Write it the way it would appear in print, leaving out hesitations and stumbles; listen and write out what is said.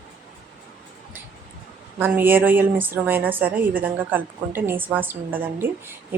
మనం ఏ రొయ్యల మిశ్రమం అయినా సరే ఈ విధంగా కలుపుకుంటే నీసు వాసన ఉండదండి.